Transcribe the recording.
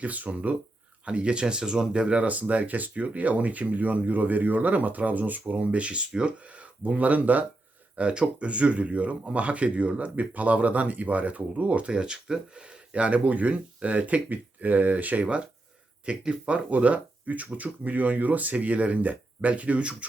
Sundu. Hani geçen sezon devre arasında herkes diyordu ya 12 milyon euro veriyorlar ama Trabzonspor 15 istiyor. Bunların da çok özür diliyorum ama hak ediyorlar. Bir palavradan ibaret olduğu ortaya çıktı. Yani bugün tek bir şey var. Teklif var. O da 3,5 milyon euro seviyelerinde. Belki de 3,5